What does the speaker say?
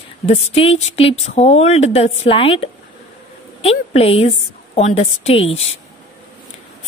The stage clips hold the slide in place on the stage.